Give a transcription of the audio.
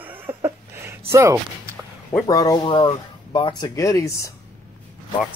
So, we brought over our box of goodies. Box.